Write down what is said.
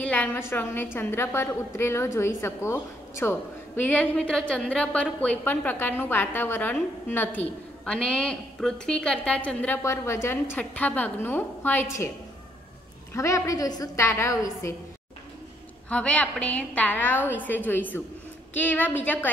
આર્મસ્ટ્રોંગને ચંદ્ર પર ઉતરેલો જોઈ શકો છો. વિદ્યાર્થી મિત્રો, ચંદ્ર પર કોઈ પણ પ્રકારનું વાતાવરણ નથી અને પૃથ્વી કરતાં ચંદ્ર પર વજન છઠ્ઠા ભાગનું હોય છે. હવે આપણે જોઈશું તારાઓ વિશે. હવે આપણે તારાઓ વિશે જોઈશું કે એવા બીજા કયા